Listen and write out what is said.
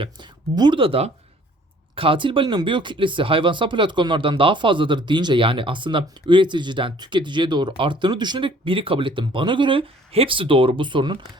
Burada da katil balinanın biyokütlesi hayvansal platformlardan daha fazladır deyince, yani aslında üreticiden tüketiciye doğru arttığını düşünerek biri kabul ettim. Bana göre hepsi doğru bu sorunun.